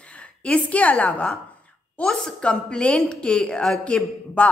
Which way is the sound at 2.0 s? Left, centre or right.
Centre.